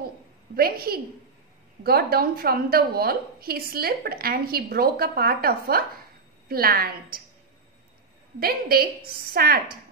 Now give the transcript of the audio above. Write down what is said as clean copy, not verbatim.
When he got down from the wall, he slipped and he broke a part of a plant. Then they sat.